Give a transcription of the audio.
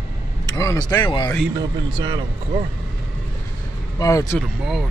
I understand why heating up inside of a car. Out to the mall.